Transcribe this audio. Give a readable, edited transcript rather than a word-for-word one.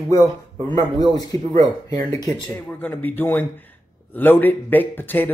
Will, but remember, we always keep it real here in the kitchen. Today we're going to be doing loaded baked potato.